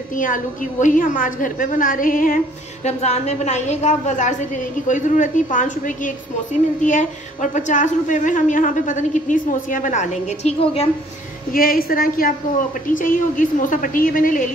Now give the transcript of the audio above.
हैं आलू की, वही हम आज घर पे बना रहे हैं। रमज़ान में बनाइएगा, बाज़ार से लेने की कोई ज़रूरत नहीं। 5 रुपये की एक समोसी मिलती है और 50 रुपये में हम यहाँ पे पता नहीं कितनी समोसियाँ बना लेंगे। ठीक हो गया। ये इस तरह की आपको पट्टी चाहिए होगी, समोसा पट्टी ये मैंने ले ली।